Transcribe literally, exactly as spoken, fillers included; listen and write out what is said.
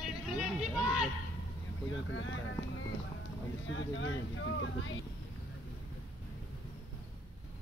जो भी है मतलब कोई जहाँ पे लगता है। अब उसी को देखिए ना जो कीपर को।